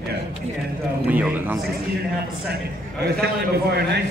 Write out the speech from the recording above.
And 没有人 16 and a half a second. I was telling you before,